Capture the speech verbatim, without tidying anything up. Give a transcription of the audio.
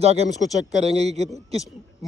जाके हम इसको चेक करेंगे कि किस।